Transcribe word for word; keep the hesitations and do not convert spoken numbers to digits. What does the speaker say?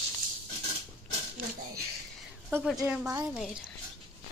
Nothing. Look what Jeremiah made.